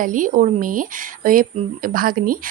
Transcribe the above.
ওর মেয়ে, ভাগ্নি।